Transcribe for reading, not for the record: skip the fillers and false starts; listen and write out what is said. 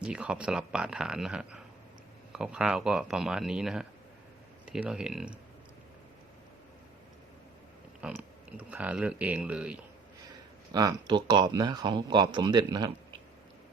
หยิกขอบสลับปาดฐานนะฮะ คร่าวๆก็ประมาณนี้นะฮะ ที่เราเห็น ลูกค้าเลือกเองเลย ตัวกรอบนะของกรอบสมเด็จนะครับ